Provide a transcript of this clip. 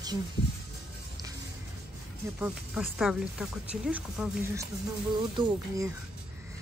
Я поставлю так вот тележку поближе, чтобы нам было удобнее.